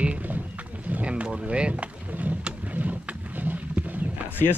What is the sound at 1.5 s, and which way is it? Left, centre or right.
Speech, right.